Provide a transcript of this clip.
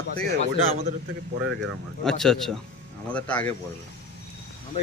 থেকে ওটা আমাদের থেকে পরের গ্রাম আর কি। আচ্ছা আচ্ছা। আমাদেরটা আগে পড়বে। আমরা।